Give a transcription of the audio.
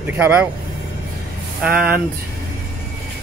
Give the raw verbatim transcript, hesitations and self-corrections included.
The cab out, and